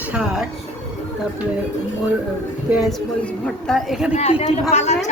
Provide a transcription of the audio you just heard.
শাক, তারপরে পেঁয়াজ মরিচ ভর্তা। এখানে কি কি ভাত?